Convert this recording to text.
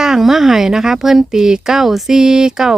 างมาให้นะคะ เพิ่นตี94 9